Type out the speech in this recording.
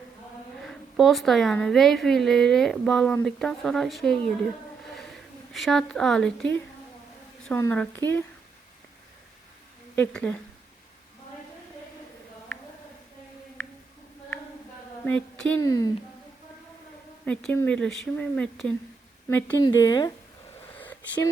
Posta yani Wi-Fi'leri bağlandıktan sonra şey geliyor. Şart aleti sonraki ekle. Metin birleşimi metin diye. Şimdi.